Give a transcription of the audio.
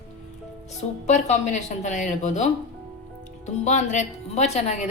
Super combination ಅಂತಲೇ ಹೇಳ್ಬೋದು. ತುಂಬ ಅಂದರೆ ತುಂಬ ಚೆನ್ನಾಗಿದೆ.